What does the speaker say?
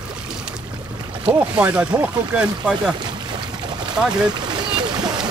Hoch weiter, hochgucken, weiter. Margret.